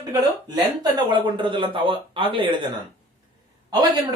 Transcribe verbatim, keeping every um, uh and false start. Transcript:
ಗಳು ಲೆಂತ್ ಅನ್ನ ಒಳಗೊಂಡಿರೋದಿಲ್ಲ ಅಂತ ಅವ ಆಗ್ಲೇ ಹೇಳಿದೆ ನಾನು. ಅವಾಗ ಏನ್.